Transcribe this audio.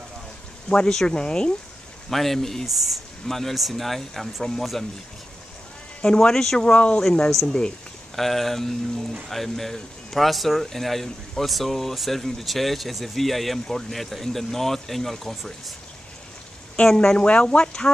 What is your name? My name is Manuel Sinai. I'm from Mozambique. And what is your role in Mozambique? I'm a pastor and I'm also serving the church as a VIM coordinator in the North Annual Conference. And Manuel, what